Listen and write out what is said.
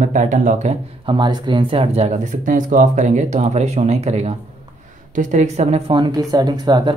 Pattern lock है हमारी screen से हट जाएगा। देख सकते हैं इसको ऑफ करेंगे तो यहाँ पर शो नहीं करेगा। तो इस तरीके से अपने फ़ोन की सेटिंग्स पे आकर।